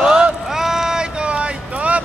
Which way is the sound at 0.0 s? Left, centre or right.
Centre.